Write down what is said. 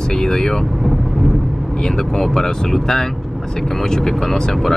Seguido yo yendo como para Usulután, así que muchos que conocen por